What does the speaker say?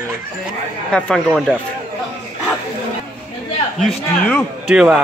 Have fun going deaf. You steal? Dear.